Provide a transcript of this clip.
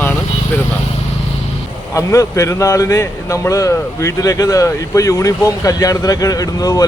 ആണ് പെരുന്നാൾ. അന്ന് പെരുന്നാളിന് നമ്മൾ വീട്ടിലേക്ക് ഇപ്പോൾ യൂണിഫോം കല്യാണത്തിനൊക്കെ ഇടുന്നത് പോലെ.